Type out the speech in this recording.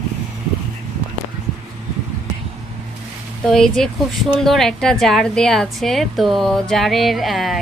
তো এই যে খুব সুন্দর একটা জার দেয়া আছে। তো জারের